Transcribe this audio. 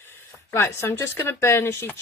Right, so I'm just going to burnish each